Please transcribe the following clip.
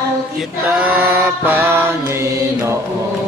Kita, Panginoon.